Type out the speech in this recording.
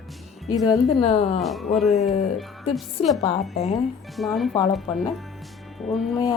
இது வந்து நான் ஒரு டிப்ஸில் பார்த்தேன், நானும் ஃபாலோ பண்ணேன். உண்மையாக.